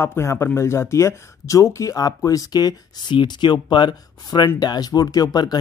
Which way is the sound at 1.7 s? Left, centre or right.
Left.